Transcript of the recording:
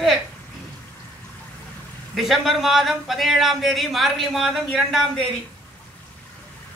December மாதம் 17ஆம் தேதி, மார்கழி மாதம் 2ஆம் தேதி.